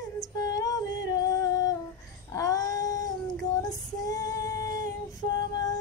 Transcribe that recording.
But of it all, I'm gonna sing for my.